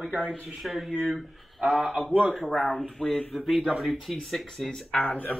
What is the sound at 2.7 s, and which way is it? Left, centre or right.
Speech, centre.